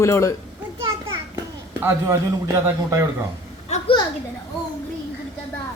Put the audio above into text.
ഓള്. അജുവിന് കുട്ടിയാത്താക്കി മുട്ടായി കൊടുക്കണോ? അക്കു ആക്കി തരാം. ഓ ഗ്രീൻ കുടിക്കാത്ത.